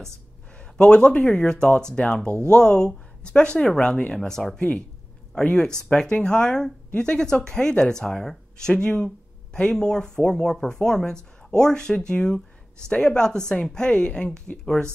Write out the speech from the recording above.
But we'd love to hear your thoughts down below, especially around the MSRP. Are you expecting higher? Do you think it's okay that it's higher? Should you pay more for more performance, or should you stay about the same pay and or